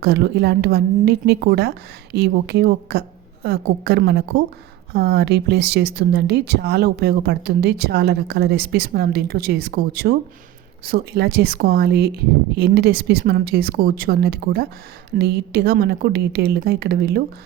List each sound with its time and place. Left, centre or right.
0.0 s a woman's voice: right